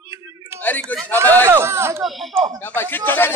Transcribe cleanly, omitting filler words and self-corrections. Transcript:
Very good, शाबाश शाबाश।